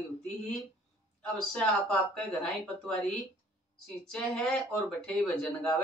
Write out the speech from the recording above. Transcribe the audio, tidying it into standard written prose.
होती ही। अब से आप आपके घर ही पतवारी सींचे है और बठे ही भजन गावे।